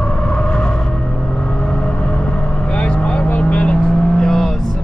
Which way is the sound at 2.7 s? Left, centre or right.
Left.